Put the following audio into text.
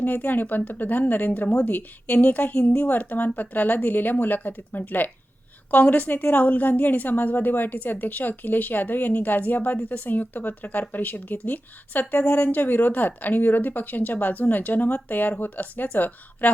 नेते आणि पंतप्रधान नरेंद्र मोदी यांनी एका हिंदी वर्तमानपत्राला दिलेल्या मुलाखतीत म्हटलंय. काँग्रेस नेते राहुल गांधी आणि समाजवादी पार्टीचे अध्यक्ष अखिलेश यादव यांनी गाझियाबाद इथं संयुक्त पत्रकार परिषद घेतली. सत्ताधाऱ्यांच्या विरोधात आणि विरोधी पक्षांच्या बाजूनं जनमत तयार होत असल्याचं.